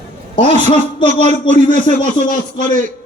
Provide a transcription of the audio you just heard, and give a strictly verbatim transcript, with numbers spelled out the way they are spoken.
অস্বাস্থ্যকর পরিবেশে বসবাস করে।